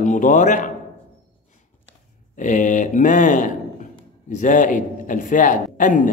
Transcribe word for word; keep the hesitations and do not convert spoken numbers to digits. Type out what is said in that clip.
المضارع، ما زائد الفعل أن.